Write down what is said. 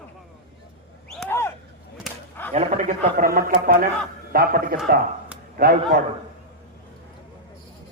ఎలపటిగిత్త బ్రహ్మట్లపాలెం, దాపటిగిత్త Ravipadu.